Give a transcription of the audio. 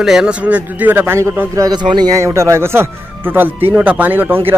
हेर्न सक्नुहुन्छ दुईवटा पानीको टङ्की रहेको छ भने यहाँ एउटा रहेको छ, टोटल 3वटा पानीको टङ्की।